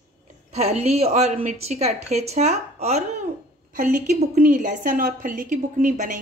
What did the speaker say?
फली और मिर्ची का ठेचा और फली की बुकनी, लहसुन और फली की बुकनी बनाई।